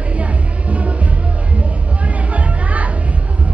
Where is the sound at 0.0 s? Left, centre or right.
Right.